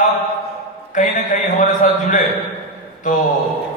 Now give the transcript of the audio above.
आप कहीं ना कहीं हमारे साथ जुड़े तो।